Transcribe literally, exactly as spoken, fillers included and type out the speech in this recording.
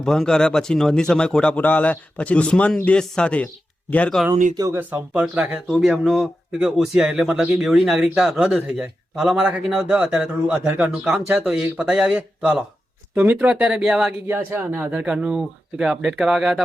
ભંગ કરે, પછી નોંધણી સમય ખોટા પુરાવા લે, પછી દુશ્મન દેશ સાથે ગેરકાનૂની કેવું કે સંપર્ક રાખે તો બી એમનો કે ઓસીઆઈ એટલે મતલબ કે બેવડી નાગરિકતા રદ થઈ જાય. તો હાલો, મારા ખાકીના અત્યારે થોડું આધાર કાર્ડનું કામ છે તો એ પતાવી આવીએ. તો હાલો. તો મિત્રો, અત્યારે બે વાગી ગયા છે અને આધાર કાર્ડનું શું કે અપડેટ કરવા ગયા હતા.